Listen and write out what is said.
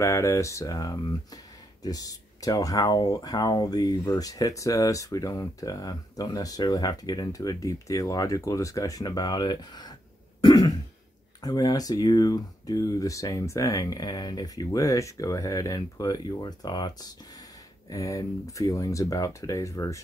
At us. Just tell how the verse hits us. We don't necessarily have to get into a deep theological discussion about it. And we ask that you do the same thing. And if you wish, go ahead and put your thoughts and feelings about today's verse.